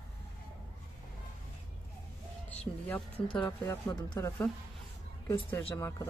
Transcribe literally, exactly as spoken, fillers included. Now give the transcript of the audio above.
Şimdi yaptığım tarafla yapmadığım tarafı göstereceğim arkadaşlar.